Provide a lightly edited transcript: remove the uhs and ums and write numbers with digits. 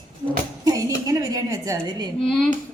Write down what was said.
ഇനി ഇങ്ങനെ ബിരിയാണി വെച്ചാൽ മതി അല്ലേ?